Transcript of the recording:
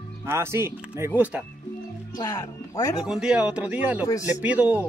Ah, sí, me gusta. Claro, bueno. Algún día, otro día, pues, le pido.